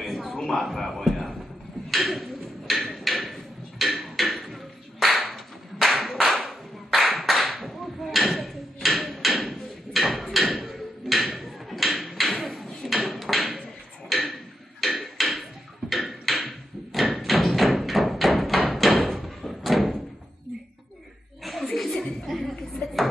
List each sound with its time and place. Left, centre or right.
0.0 s a sound: centre
5.0 s clapping: centre
14.8 s hammer: centre
15.9 s a sound: centre
17.1 s thump: centre
21.5 s chuckle: centre